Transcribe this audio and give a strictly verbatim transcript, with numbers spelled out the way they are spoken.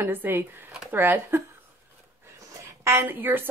To say thread. And you're